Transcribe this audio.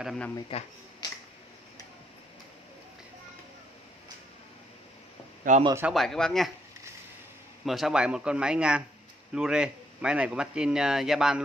350k. Rồi M67 các bác nhé. M67 một con máy ngang Lure, máy này của Martin Japan.